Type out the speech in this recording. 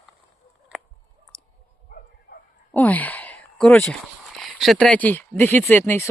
Ой, коротше, ще третій дефіцитний.